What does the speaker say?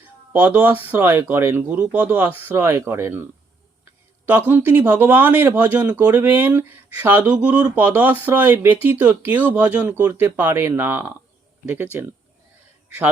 পদ আশ্রয় করেন, গুরুপদ আশ্রয় করেন, তখন তিনি ভগবানের ভজন করবেন। সাধুগুরুর পদাশ্রয় ব্যতীত কেউ ভজন করতে পারে না। দেখেছেন?